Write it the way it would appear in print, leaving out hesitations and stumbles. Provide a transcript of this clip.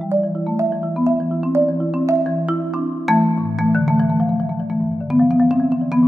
(no speech)